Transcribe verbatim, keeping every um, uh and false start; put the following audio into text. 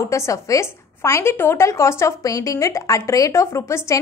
Outer surface. Find the total cost of painting it at rate of rupees ten.